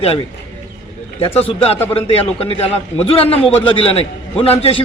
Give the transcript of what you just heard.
द्यावे. त्याचा सुद्धा आतापर्यंत या लोकांनी त्याला मजुरांना मोबदला दिला नाही. म्हणून आमची अशी